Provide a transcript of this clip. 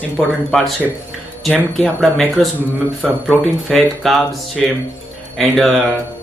Important part છે, જેમ કે આપણા મેક્રોસ, protein, fat, carbs છે એન્ડ.